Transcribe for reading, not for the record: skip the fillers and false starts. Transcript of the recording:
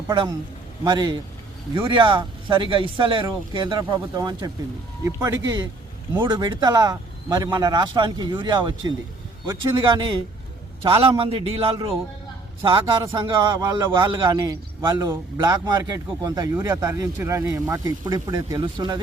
చెప్పడం మరి యూరియా సరిగా ఇస్తలేరు కేంద్ర ప్రభుత్వం అని చెప్పింది. ఇప్పటికీ 3 విడతల మరి మన రాష్ట్రానికి యూరియా వచ్చింది. కానీ చాలామంది డీలర్లు సహకార సంఘ వాళ్ళు కానీ వాళ్ళు బ్లాక్ మార్కెట్కు కొంత యూరియా తరలించారని మాకు ఇప్పుడిప్పుడే తెలుస్తున్నది.